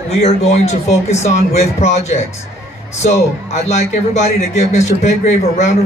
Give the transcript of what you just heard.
We are going to focus on with projects. So I'd like everybody to give Mr. Petgrave a round of